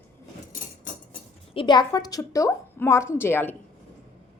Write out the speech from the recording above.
ఈ back part చుట్టూ marking చేయాలి.